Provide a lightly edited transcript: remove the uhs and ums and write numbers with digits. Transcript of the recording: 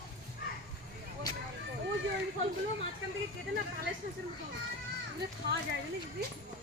ওই যে ওই ফলগুলো মাঝখান থেকে কেটে না তালের শাঁসের মতো ওগুলো খাওয়া যায়, জানিস দিদি?